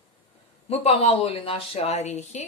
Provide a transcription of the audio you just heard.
Мы помололи наши орехи.